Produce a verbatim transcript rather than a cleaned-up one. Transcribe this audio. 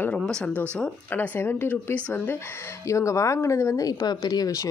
ரொம்ப சந்தோஷம். ஆனால் செவன்ட்டி ருபீஸ் வந்து இவங்க வாங்கினது வந்து இப்போ பெரிய விஷயம்.